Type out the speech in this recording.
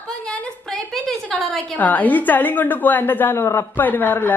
അപ്പൊ ഞാൻ spray paint വെച്ച് കളറാക്കിയാ ഈ ചളിയും കൊണ്ട് പോയാ എന്റെ ചാനൽ ഉറപ്പായിട്ട് വേറെ.